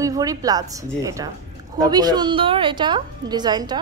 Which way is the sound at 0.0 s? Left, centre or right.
Centre.